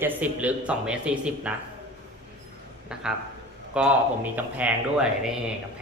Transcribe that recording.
70 ลึก2เมตร40นะครับ ก็ผมมีกำแพงด้วยนี่กำแพ